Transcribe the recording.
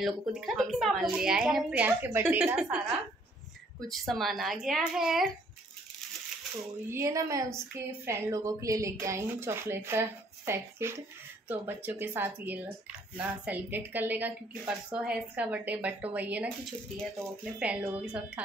लोगों को दिखा दूँ कि मैं आप सामान ले आए हैं प्रियांक के बर्थडे का सारा कुछ सामान आ गया है। तो ये ना मैं उसके फ्रेंड लोगों के लिए लेके आई हूँ चॉकलेट का पैकेट, तो बच्चों के साथ ये अपना सेलिब्रेट कर लेगा क्योंकि परसों है इसका बर्थडे, बट तो वही है ना कि छुट्टी है, तो अपने फ्रेंड लोगों के साथ खा।